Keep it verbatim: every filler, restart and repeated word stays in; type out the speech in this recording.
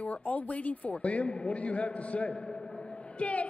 Were all waiting for. Liam, what do you have to say?